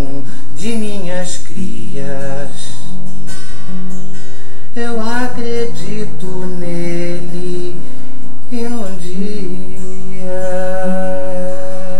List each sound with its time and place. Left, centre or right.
0.6 s speech: centre
0.9 s a sound: centre
1.6 s music: centre
4.7 s music: centre
10.2 s mantra: centre